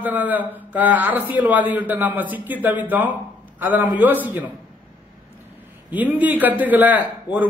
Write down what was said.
அரசியல்வாதிகிட்ட நம்ம சிக்கி தவித்தோம். அதை நம்ம யோசிக்கணும். இந்தி கத்துக்கல ஒரு.